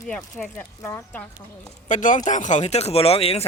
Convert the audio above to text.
อยากจะร้องตามเขา ไปร้องตามเขาเฮ็ดเธอคือบ่ร้องเอง